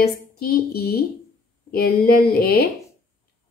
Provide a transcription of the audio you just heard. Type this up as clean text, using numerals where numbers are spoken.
STELLA.